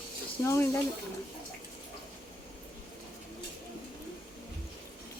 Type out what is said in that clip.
Snowy, dali.